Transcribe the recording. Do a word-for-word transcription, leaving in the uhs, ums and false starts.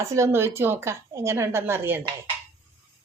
ഗ്ലാസ്സിലൊന്ന് ഒഴിച്ച് നോക്കാം, എങ്ങനെ ഉണ്ടെന്ന് അറിയണ്ടേ.